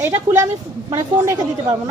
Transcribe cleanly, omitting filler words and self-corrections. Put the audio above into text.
এটা খুলে আমি মানে ফোন রেখে দিতে পারবো না।